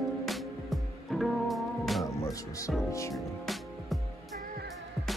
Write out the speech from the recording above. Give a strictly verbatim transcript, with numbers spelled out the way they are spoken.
Not much what's up with you.